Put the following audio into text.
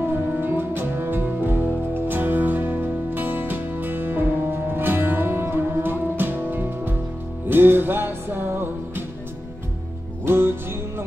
If I saw, would you know?